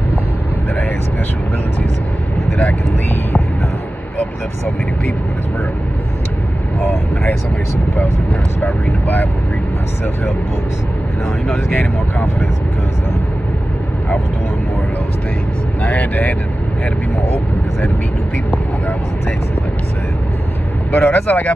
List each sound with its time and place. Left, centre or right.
8.6 s speech: left
15.8 s speech: left
20.9 s speech: left